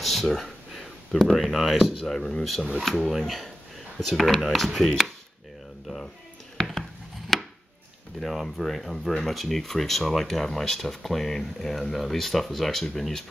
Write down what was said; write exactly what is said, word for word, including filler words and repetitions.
They're, they're very nice. As I remove some of the tooling, it's a very nice piece, and uh, you know, I'm very I'm very much a neat freak, so I like to have my stuff clean. And uh, this stuff has actually been used.